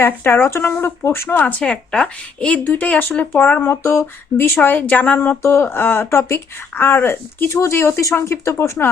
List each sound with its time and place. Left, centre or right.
0.0 s speech: left
1.9 s speech: centre
2.6 s speech: left
5.4 s speech: left
6.1 s speech: left